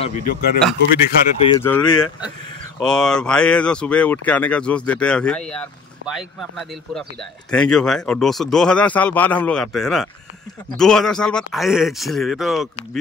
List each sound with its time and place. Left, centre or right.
0.0 s speech: left
1.4 s speech: centre